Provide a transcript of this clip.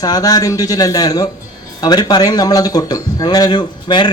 സാധാ ഒരു ഇൻഡിവിജ്വൽ അല്ലായിരുന്നു. അവർ പറയും, നമ്മളത് കൊട്ടും. അങ്ങനെ ഒരു വേറെ.